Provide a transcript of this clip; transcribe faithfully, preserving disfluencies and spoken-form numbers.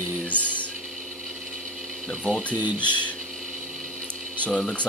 Is the voltage. So it looks